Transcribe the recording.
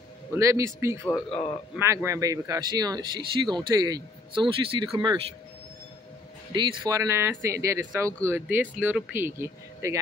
Well, let me speak for my grandbaby, because she gonna tell you. Soon as she see the commercial. These 49 cents, that is so good. This little piggy. They got.